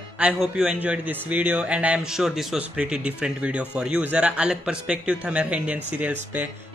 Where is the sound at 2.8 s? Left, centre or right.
Centre.